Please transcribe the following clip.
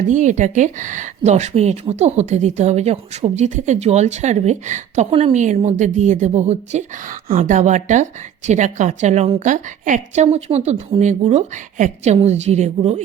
দিয়ে এটাকে 10 মিনিট মতো হতে দিতে হবে। যখন সবজি থেকে জল ছাড়বে তখন আমি এর মধ্যে দিয়ে দেবো হচ্ছে আদা বাটা, চেরা কাঁচা লঙ্কা, 1 চামচ মতো ধনে গুঁড়ো, 1 চামচ জিরে গুঁড়ো।